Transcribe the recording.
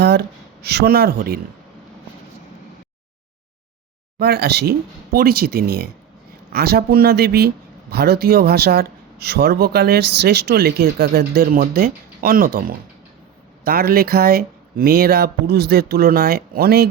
সোনার হরিণ। এবার আসি পরিচিতি নিয়ে। আশাপূর্ণা দেবী ভারতীয় ভাষার সর্বকালের শ্রেষ্ঠ লেখিকাদের মধ্যে অন্যতম। তার লেখায় মেয়েরা পুরুষদের তুলনায় অনেক।